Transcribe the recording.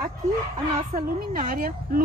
Aqui a nossa luminária.